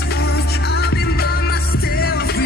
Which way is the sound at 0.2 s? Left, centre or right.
Left.